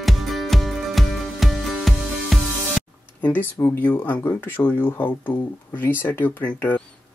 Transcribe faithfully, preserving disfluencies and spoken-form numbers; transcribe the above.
In this video, I'm going to show you how to reset your printer.